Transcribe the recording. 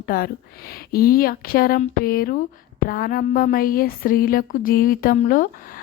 ఉంటారు. ఈ అక్షరం పేరు ప్రారంభమయ్యే స్త్రీలకు జీవితంలో.